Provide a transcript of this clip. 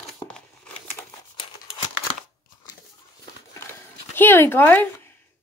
Here we go.